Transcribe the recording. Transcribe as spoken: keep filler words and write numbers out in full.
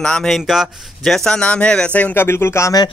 नाम है इनका, जैसा नाम है वैसा ही उनका बिल्कुल काम है।